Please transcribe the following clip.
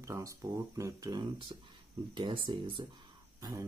Transport nutrients, gases and